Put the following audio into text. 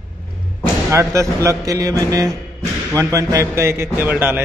8-10 plug के लिए मैंने 1.5 का एक एक केबल डाला है।